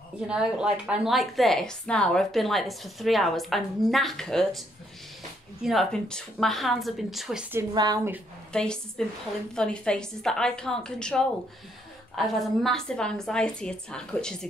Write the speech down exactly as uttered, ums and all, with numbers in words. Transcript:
You know, like I'm like this now. I've been like this for three hours. I'm knackered. You know, I've been, tw- my hands have been twisting round, my face has been pulling funny faces that I can't control. I've had a massive anxiety attack, which is